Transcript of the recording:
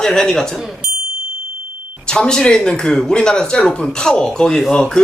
다니엘 헤니 같은? 잠실에 있는 그 우리나라에서 제일 높은 타워 거기.